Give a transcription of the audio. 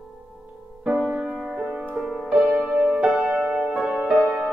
(no speech)